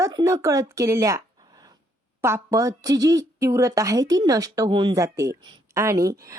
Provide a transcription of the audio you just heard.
न कळत केलेल्या पापाची जी तीव्रता आहे ती नष्ट होऊन जाते आणि.